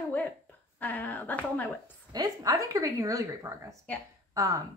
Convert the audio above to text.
Whip. That's all my whips. I think you're making really great progress. Yeah.